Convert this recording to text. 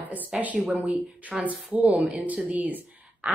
Especially when we transform into these